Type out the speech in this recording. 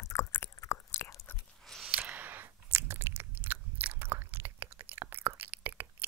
Cosquillas, cosquillas. I'm going to give you, I'm going to give you.